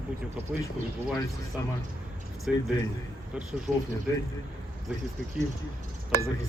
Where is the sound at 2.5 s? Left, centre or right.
Centre.